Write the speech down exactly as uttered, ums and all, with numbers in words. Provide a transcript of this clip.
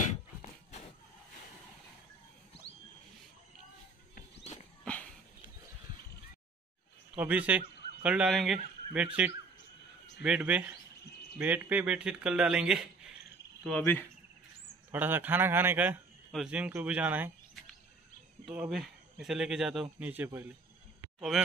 तो अभी से कल डालेंगे बेडशीट, बेड पे बेड पे बेडशीट कल डालेंगे। तो अभी थोड़ा सा खाना खाने का है और जिम को भी जाना है, तो अभी इसे लेके जाता हूँ नीचे पहले। तो अभी।